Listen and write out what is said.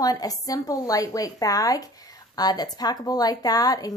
Want a simple lightweight bag that's packable like that, and